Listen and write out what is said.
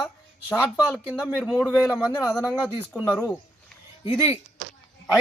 Short fall కింద మీరు 3000 మందిని అదనంగా తీసుకున్నారు. ఇది.